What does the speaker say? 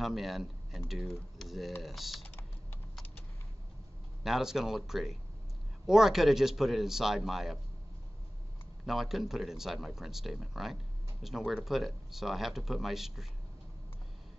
Come in and do this. Now it's going to look pretty. Or I could have just put it inside my, no, I couldn't put it inside my print statement, right? There's nowhere to put it. So I have to put my